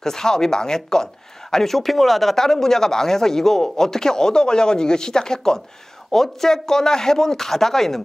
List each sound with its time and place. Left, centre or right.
0.0 s speech: centre